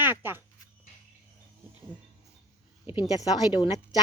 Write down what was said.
ากจ้ะ เดี๋ยวพินจะเซาะให้ดูนะจ๊ะ